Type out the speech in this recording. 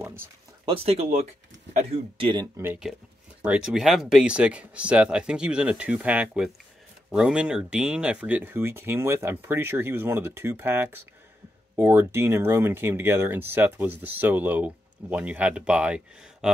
Ones. Let's take a look at who didn't make it. Right, so we have basic Seth. I think he was in a 2-pack with Roman or Dean. I forget who he came with. I'm pretty sure he was one of the 2-packs, or Dean and Roman came together and Seth was the solo one you had to buy.